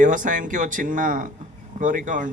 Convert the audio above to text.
వ్యవసాయంకి ఒక చిన్న కోరిక.